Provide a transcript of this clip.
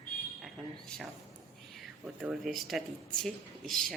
এখন সব ও তোর বেশটা দিচ্ছে। ঈশ্বর।